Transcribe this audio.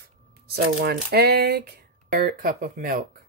So 1 egg, 1/3 cup of milk.